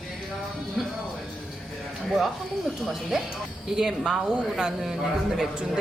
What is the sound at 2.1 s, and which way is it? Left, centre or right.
A man's voice, centre.